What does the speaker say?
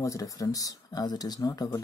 As reference, as it is not available.